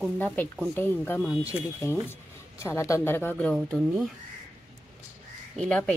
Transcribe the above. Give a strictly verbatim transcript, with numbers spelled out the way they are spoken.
కుండా పెట్టుకుంటే ఇంకా మంచిది ఫ్రెండ్స్, చాలా తొందరగా గ్రో అవుతుంది. ఇలా.